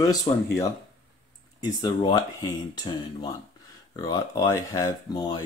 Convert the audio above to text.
First one here is the right hand turn one. All right, I have my